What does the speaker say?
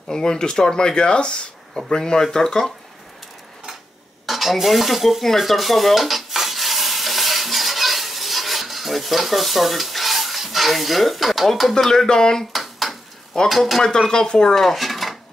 I'm going to start my gas. I'll bring my tadka. I'm going to cook my tadka well. My tadka started going good. I'll put the lid on. I'll cook my tadka for